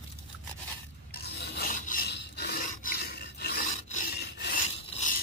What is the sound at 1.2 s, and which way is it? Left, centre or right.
Filing, left.